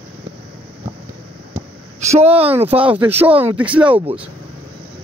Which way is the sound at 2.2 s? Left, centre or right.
Right.